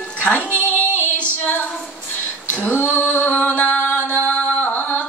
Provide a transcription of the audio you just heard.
会社トゥナナ。